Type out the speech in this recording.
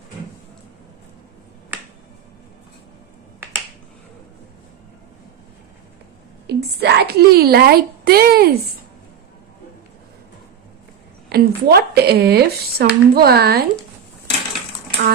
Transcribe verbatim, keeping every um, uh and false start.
Exactly like this. And what if someone